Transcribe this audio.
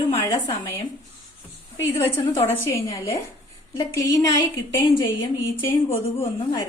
മഴ സമയം. അപ്പൊ ഇത് വെച്ചൊന്ന് തുടച്ചു കഴിഞ്ഞാല് നല്ല ക്ലീനായി കിട്ടുകയും ചെയ്യും. ഈച്ചയും കൊതുകും ഒന്നും.